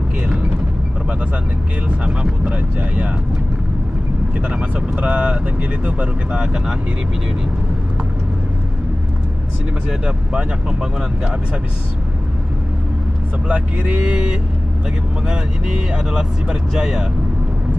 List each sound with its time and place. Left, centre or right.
2.0 s speech: right
4.4 s speech: centre
9.8 s speech: centre
13.5 s speech: right